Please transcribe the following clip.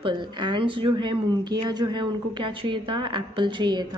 Ants जो है, मुंगिया जो है, उनको क्या चाहिए था? एप्पल चाहिए था।